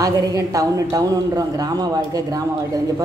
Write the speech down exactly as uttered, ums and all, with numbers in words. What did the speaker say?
நாகரிகம் டவுனு டவுனுன்றோம், கிராம வாழ்க்கை கிராம வாழ்க்கை. இங்கே.